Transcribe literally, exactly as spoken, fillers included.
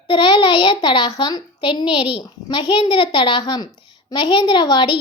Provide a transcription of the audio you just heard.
திரலய Thadagam Thenneri. Mahendra Thadagam Mahendravadi.